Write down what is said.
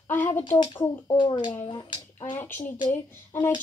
I have a dog called Oreo, I actually do, and I